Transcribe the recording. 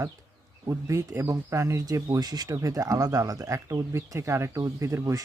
উদ্ভিদ এবং প্রাণীর যে বৈশিষ্ট্য ভেদে আলাদা আলাদা, একটা উদ্ভিদ থেকে আরেকটা উদ্ভিদের বৈশিষ্ট্য।